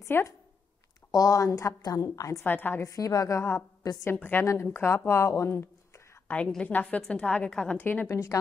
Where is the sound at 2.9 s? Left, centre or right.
Left.